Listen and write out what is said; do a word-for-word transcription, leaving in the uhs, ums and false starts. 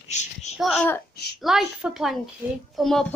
Got a like for Planky for more.